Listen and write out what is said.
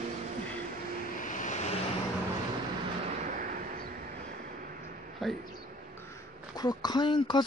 はい。これは火炎火